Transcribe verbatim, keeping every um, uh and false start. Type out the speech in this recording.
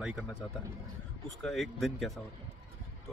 पढ़ाई करना चाहता है उसका एक दिन कैसा होता है। तो।